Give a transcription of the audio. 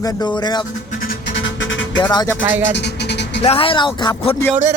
กันดูนะครับ เดี๋ยวเราจะไปกัน แล้วให้เราขับคนเดียวด้วยนะ